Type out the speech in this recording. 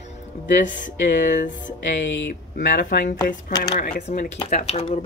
This is a mattifying face primer. I guess I'm going to keep that for a little